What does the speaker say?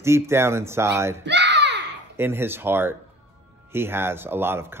Deep down inside, in his heart, he has a lot of